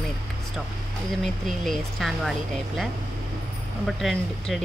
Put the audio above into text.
இருக்குது ஸ்டாக். இதுவுமே 3 லேயர்ஸ் சான்வாலி டைப்பில் ரொம்ப.